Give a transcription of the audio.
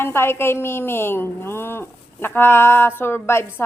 Tayo kay Miming, yung naka-survive sa